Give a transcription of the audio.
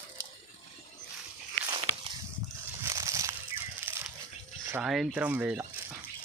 సాయంత్రం వేళ.